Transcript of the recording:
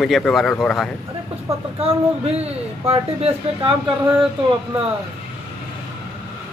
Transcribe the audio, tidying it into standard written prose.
Media पे viral हो रहा है। अरे कुछ पत्रकार लोग भी पार्टी बेस पे काम कर रहे हैं तो अपना।